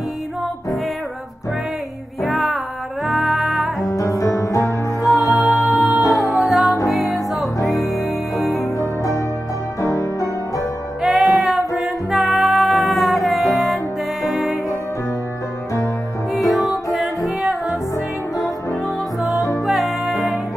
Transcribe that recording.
Old pair of graveyard eyes, full of misery. Every night and day, you can hear her sing those blues away.